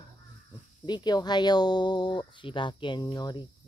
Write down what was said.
リキおはよう。柴犬のリ。